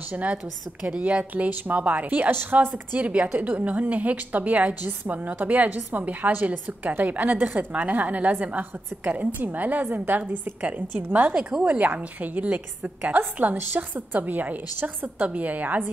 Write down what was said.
المعجنات والسكريات ليش ما بعرف. في أشخاص كتير بيعتقدوا انه هن هيك طبيعة جسمهم، انه طبيعة جسمهم بحاجة لسكر. طيب أنا دخت معناها أنا لازم اخذ سكر، انت ما لازم تاخذي سكر، انت دماغك هو اللي عم يخيل لك السكر. أصلا الشخص الطبيعي عزيزي.